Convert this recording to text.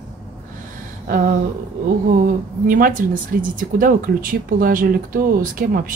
Внимательно следите, куда вы ключи положили, кто с кем общается.